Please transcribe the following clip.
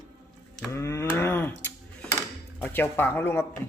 เอาแจ่วปลาเขาลงครับ